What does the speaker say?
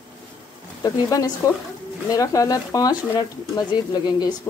तकरीबन इसको मेरा ख्याल है 5 मिनट मज़ीद लगेंगे इसको।